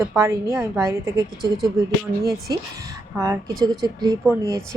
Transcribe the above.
পারিনি। আমি বাইরে থেকে কিছু কিছু ভিডিও নিয়েছি আর কিছু কিছু ক্লিপও নিয়েছি।